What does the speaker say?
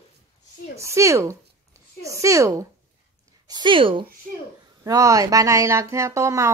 Sew. Sew. Sew. Rồi, bài này là theo tô màu.